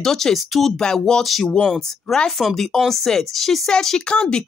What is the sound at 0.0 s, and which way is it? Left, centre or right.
Speech, centre.